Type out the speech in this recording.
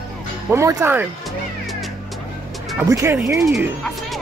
One more time. We can't hear you.